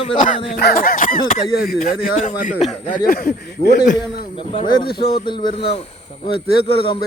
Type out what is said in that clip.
വരുന്നതിനെ ഞങ്ങൾ കൈകാര്യം ചെയ്യും. അതിന് യാതൊരു മാറ്റമില്ല. കാര്യം റോഡിൽ വീണ് പ്രകൃതിക്ഷോഭത്തിൽ വരുന്ന തേക്കുകൾ.